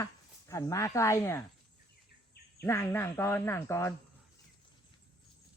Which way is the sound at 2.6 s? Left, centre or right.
Centre.